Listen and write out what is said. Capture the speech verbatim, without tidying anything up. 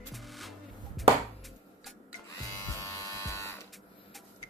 (no speech)